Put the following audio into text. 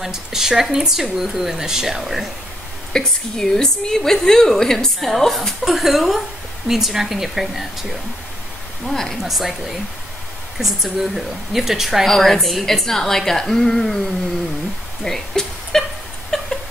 Shrek needs to woohoo in the shower. Excuse me? With who? Himself? Woohoo means you're not going to get pregnant, too. Why? Most likely. Because it's a woohoo. You have to try for a baby. It's not like a mmm. Right.